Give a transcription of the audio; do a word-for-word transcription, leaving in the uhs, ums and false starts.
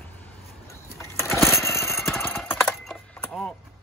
Oh.